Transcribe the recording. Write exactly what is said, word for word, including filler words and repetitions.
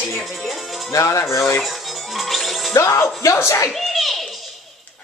Your videos? No, not really. No! Yoshi!